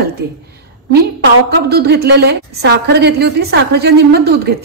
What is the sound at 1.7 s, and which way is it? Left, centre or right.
A woman's voice, right.